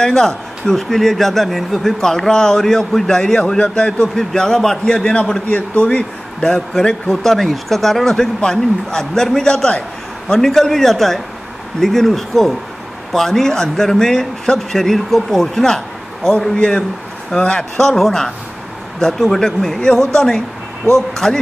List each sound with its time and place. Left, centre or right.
0.0 s a man's voice: centre
4.1 s a man's voice: centre
17.7 s a man's voice: centre